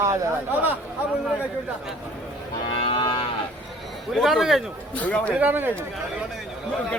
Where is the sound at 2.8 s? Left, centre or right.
Left.